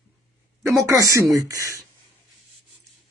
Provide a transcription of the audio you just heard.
Démocratie mu yi ki.